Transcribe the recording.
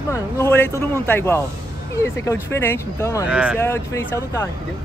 Mano, no rolê todo mundo tá igual. E esse aqui é o diferente, então, mano, esse é o diferencial do carro, entendeu?